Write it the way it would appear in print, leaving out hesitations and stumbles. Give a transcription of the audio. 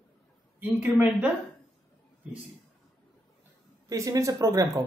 Increment the PC. PC means a program counter.